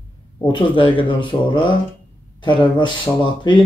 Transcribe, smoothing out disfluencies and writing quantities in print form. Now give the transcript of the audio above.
30 dəqiqədən sonra tərəvəz salatı.